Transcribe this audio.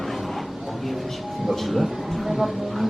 너 줄래? 내가.